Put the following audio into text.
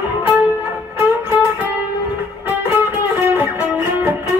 (no speech)